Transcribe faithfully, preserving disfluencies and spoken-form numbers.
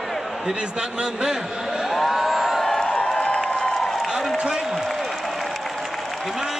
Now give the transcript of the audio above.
It is that man there, Adam Clayton, the man.